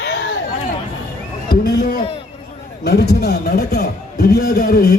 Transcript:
తునిలో నడిచిన నడక దివ్య గారు.